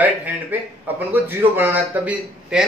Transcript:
Right hand पे अपन को 0 बनाना है, तभी 10।